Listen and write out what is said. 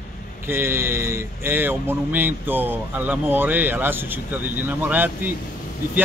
Che è un monumento all'amore, all'asse Città degli Innamorati. Di